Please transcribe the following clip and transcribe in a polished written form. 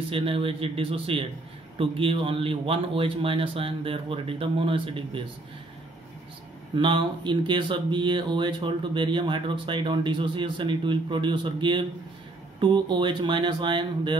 NaOH it dissociate to give only one OH minus ion, therefore it is the monoacidic base. Now in case of BaOH whole to barium hydroxide, on dissociation it will produce or give 2 OH minus ion,